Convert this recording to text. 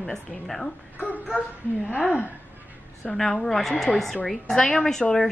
This game now. Yeah. So now we're watching Toy Story. She's laying on my shoulder.